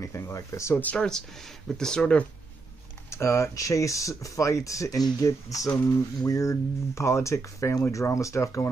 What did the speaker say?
Anything like this. So it starts with the sort of chase fight, and you get some weird politic family drama stuff going